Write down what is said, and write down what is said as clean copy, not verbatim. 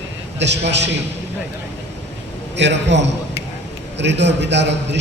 দেশবাসী এরকম হৃদয় বিদারক দৃশ্য।